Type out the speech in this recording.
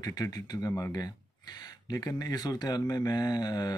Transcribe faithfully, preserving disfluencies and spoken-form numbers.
ठिठुर ठिठुर के मर गए। लेकिन इस सूरत हाल में मैं।